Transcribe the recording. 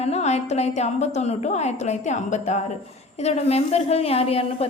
1951 to 1956. இதோட மெம்பர்கள் யார் யாருன்னு.